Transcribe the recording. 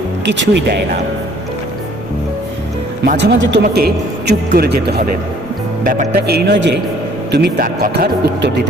কিছুই দেয় না। মাঝে মাঝে তোমাকে চুপ করে যেতে হবে। ব্যাপারটা এই নয় যে তুমি তার কথার উত্তর দিতে।